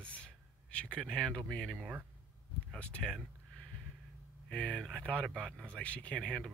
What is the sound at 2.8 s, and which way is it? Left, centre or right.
Speech, centre.